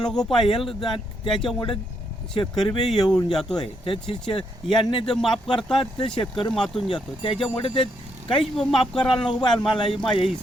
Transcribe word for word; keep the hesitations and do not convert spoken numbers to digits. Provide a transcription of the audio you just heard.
नको पाहिजे, त्याच्यामुळे शेतकरी बी येऊन जातोय. ते शे- यांनी जर माफ करतात ते शेतकरी मातून जातो. त्याच्यामुळे ते काहीच माफ करायला नको पाहिजे मला माझ्या हिशोबाने.